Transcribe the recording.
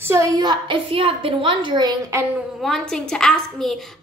So if you have been wondering and wanting to ask me